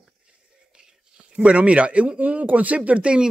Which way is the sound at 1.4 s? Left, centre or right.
Right.